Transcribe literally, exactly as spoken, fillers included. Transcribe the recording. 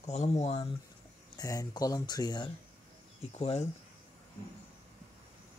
Column one and column three are equal.